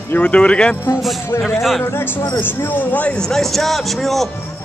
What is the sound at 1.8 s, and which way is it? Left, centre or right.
Speech, left.